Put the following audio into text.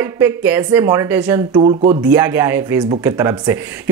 पे कैसे monetization tool को दिया गया है फेसबुक के तरफ से।